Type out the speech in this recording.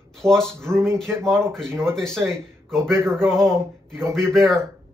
Plus grooming kit model, because you know what they say, go big or go home. If you're gonna be a bear,